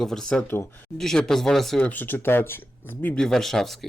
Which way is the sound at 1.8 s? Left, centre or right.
Left.